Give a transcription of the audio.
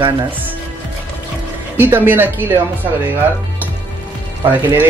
Ganas. Y también aquí le vamos a agregar, para que le dé